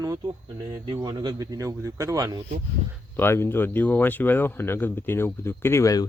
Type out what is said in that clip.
હતું અને દીવો અને અગરબત્તીને એવું બધું કરવાનું હતું. તો આવીને જો દીવો વાંચી વાળો અને અગરબત્તીને એવું બધું કરી વાળ્યું.